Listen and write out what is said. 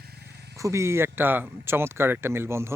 খুবই একটা চমৎকার একটা মেলবন্ধন।